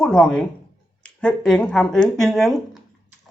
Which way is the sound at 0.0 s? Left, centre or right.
Centre.